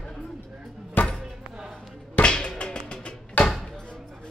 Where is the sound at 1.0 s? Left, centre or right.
Left.